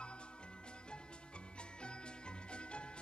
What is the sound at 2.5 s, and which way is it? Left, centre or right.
Music, left.